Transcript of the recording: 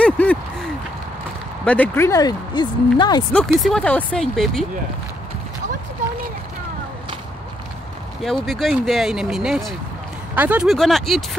But the greenery is nice. Look, you see what I was saying, baby? Yeah. I want to go in the house. Yeah, we'll be going there in a minute. I thought we were gonna eat.